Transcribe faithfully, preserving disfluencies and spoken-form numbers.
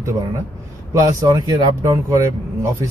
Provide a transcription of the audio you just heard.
পারে না। প্লাস অনেকের আপ ডাউন করে অফিস।